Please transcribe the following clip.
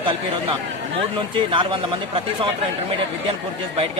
కలిపి రోజున 300 నుంచి 400 మంది ప్రతి సంవత్సరం ఇంటర్మీడియట్ విద్యను పూర్తి చేసి బయటకు.